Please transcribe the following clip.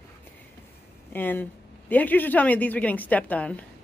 And the actors were telling me these were getting stepped on.